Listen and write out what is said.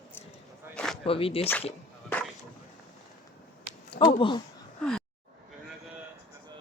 Buat video sikit. Oh.